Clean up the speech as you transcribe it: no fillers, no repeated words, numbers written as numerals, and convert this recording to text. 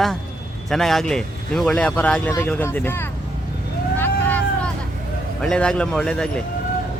ಚೆನ್ನಾಗಾಗಲಿ, ನಿಮಗೆ ಒಳ್ಳೆ ವ್ಯಾಪಾರ ಆಗಲಿ ಅಂತ ಕೇಳ್ಕೊತೀನಿ. ಒಳ್ಳೇದಾಗ್ಲಮ್ಮ, ಒಳ್ಳೇದಾಗಲಿ.